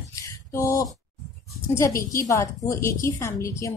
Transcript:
तो जब एक ही बात को एक ही फैमिली के